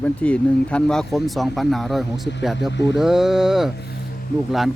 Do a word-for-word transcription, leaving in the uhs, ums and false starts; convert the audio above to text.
วันที่หนึ่งธันวาคม สองพันห้าร้อยหกสิบแปดเด้อปู่เด้อ ลูกหลาน